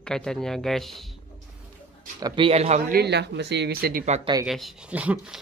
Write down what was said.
Katanya guys. Tapi alhamdulillah masih bisa dipakai guys.